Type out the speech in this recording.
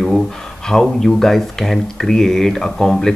How you guys can create a complex